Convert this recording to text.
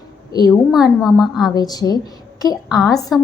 એવું માનવામાં આવે છે કે આ.